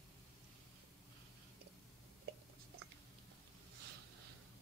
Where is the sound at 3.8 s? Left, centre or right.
Right.